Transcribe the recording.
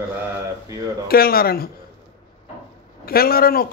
KL Narayana. KL Narayana.